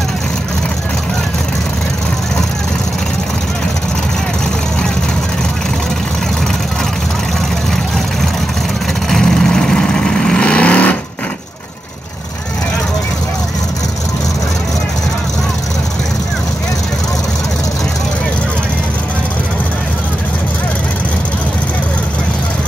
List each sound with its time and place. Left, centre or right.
9.1 s vehicle: centre
10.4 s vehicle: left